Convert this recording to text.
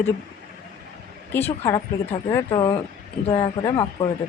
যদি কিছু খারাপ লেগে থাকে তো দয়া করে মাফ করে দেবেন।